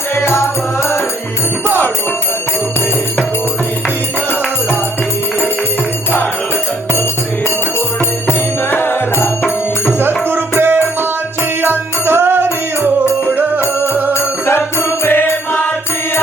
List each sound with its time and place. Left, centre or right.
0.2 s music: left
8.3 s music: left
10.6 s music: right
14.1 s music: left